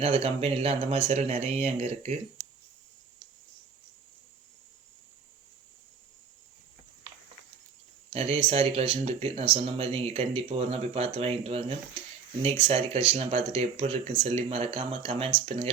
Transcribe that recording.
ஏன்னா அது கம்பெனியில் அந்த மாதிரி சேரீ நிறைய அங்கே இருக்குது. நிறைய சாரி கலெக்ஷன் இருக்குது. நான் சொன்ன மாதிரி நீங்கள் கண்டிப்பாக ஒரு நாள் போய் பார்த்து வாங்கிட்டு வாங்க. இன்றைக்கி சாரி கலெக்ஷன்லாம் பார்த்துட்டு எப்படி இருக்குன்னு சொல்லி மறக்காமல் கமெண்ட்ஸ் பண்ணுங்கள்.